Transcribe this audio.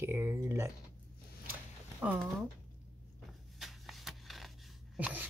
Look. Aww.